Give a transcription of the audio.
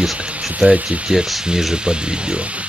Читайте текст ниже под видео.